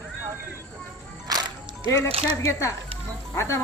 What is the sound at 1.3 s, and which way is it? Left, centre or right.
Music, right.